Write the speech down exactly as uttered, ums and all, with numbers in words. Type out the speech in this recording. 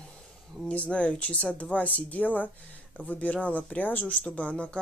Не знаю, часа два сидела, выбирала пряжу, чтобы она